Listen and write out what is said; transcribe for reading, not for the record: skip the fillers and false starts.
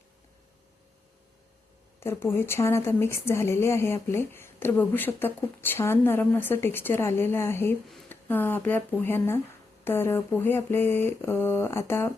तर पोहे छान आता मिक्स झालेले आहे आपले. तर बघू शकता, खूप छान नरम असं टेक्स्चर आलेलं आहे आपल्या पोह्यांना. तर पोहे आपले आता.